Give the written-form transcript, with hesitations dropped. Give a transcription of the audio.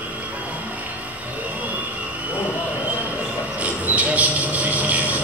Test.